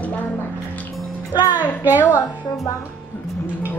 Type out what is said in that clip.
妈妈，那给我吃吧。